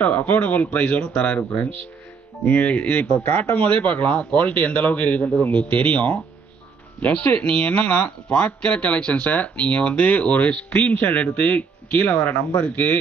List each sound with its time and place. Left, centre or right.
0.0 s speech: left
2.4 s speech: left